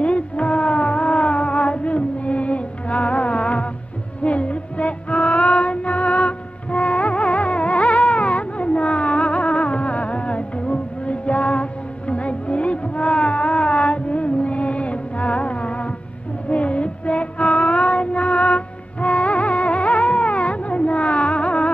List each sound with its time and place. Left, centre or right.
0.0 s music: left
16.4 s child singing: left